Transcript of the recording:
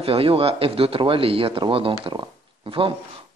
Inférieur à f de 3 اللي هي 3، donc 3، مفهوم؟